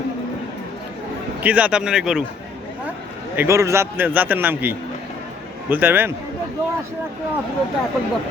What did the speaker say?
কি জাত আপনার এই গরু? এই গরুর জাতের নাম কি বলতে পারবেন? 10 লাখ। এখন।